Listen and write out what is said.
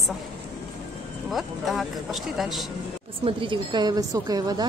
Вот так. Пошли дальше. Посмотрите, какая высокая вода.